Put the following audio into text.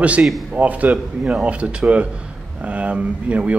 Obviously, after tour, we